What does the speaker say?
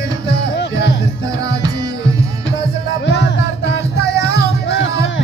بیا درته راځي. د زړه په درد اخته یم.